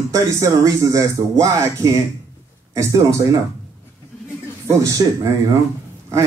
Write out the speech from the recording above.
37 reasons as to why I can't, and still don't say no. Full of shit, man, you know?